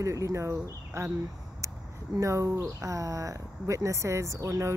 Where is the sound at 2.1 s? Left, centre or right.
Right.